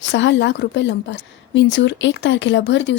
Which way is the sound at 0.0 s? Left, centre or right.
Left.